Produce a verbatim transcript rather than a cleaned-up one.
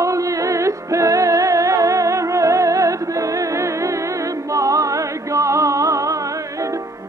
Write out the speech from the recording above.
Holy Spirit, be my guide.